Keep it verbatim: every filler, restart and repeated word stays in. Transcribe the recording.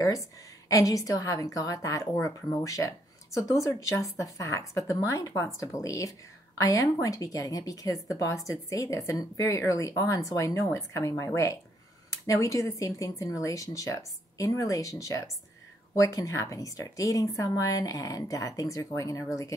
And you still haven't got that or a promotion. So those are just the facts, but the mind wants to believe I am going to be getting it because the boss did say this and very early on, so I know it's coming my way. Now we do the same things in relationships. In relationships, what can happen? You start dating someone and uh, things are going in a really good